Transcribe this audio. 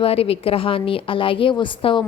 వారి విగ్రహాన్ని అలాగే ఉత్సవ.